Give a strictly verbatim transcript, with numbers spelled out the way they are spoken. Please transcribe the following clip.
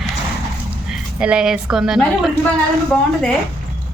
ఇలా వేసుకుందా. మరి ఉడికి బంగాళదుంప బాగుంటది.